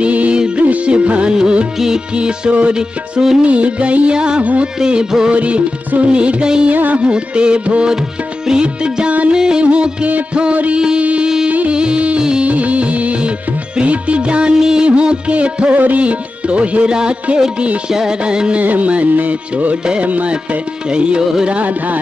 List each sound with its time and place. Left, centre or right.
0.0 s music: right
4.4 s music: right
4.7 s music: centre
5.3 s music: right
6.7 s music: right
7.0 s music: right
12.4 s music: right
14.6 s music: centre
14.9 s music: right
18.6 s music: right
20.9 s music: right